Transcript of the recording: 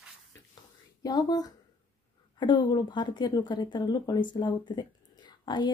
ಯಾವ ಹಡಗುಗಳು ಭಾರತೀಯರನ್ನು ಕರೆತರಲು ಕಳುಹಿಸಲಾಗುತ್ತಿದೆ?